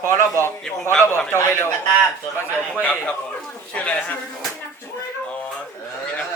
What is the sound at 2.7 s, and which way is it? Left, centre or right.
A man's voice, centre.